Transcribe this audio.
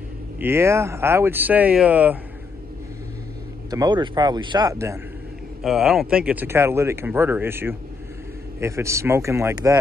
Yeah, I would say the motor's probably shot then. I don't think it's a catalytic converter issue if it's smoking like that.